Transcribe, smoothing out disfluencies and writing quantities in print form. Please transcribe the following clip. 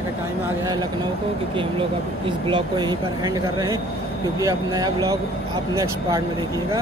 का टाइम आ गया है लखनऊ को, क्योंकि हम लोग अब इस ब्लॉग को यहीं पर एंड कर रहे हैं, क्योंकि अब नया ब्लॉग आप नेक्स्ट पार्ट में देखिएगा।